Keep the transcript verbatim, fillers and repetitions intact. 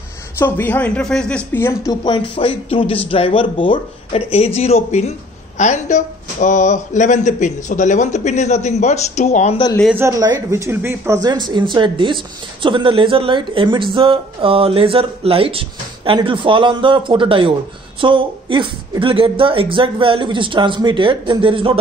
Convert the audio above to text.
So we have interfaced this P M two point five through this driver board at A zero pin and uh, eleventh pin. So the eleventh pin is nothing but to on the laser light which will be present inside this. So when the laser light emits the uh, laser light and it will fall on the photodiode. So if it will get the exact value which is transmitted, then there is no